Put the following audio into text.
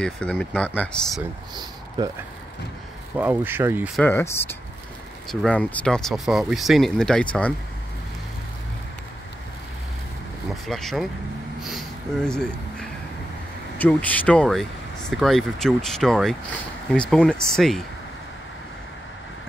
Here for the midnight mass soon. But what I will show you first to start off our, we've seen it in the daytime. Put my flash on. Where is it? George Story. It's the grave of George Story. He was born at sea.